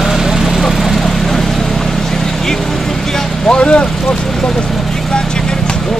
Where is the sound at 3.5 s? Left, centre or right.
Left.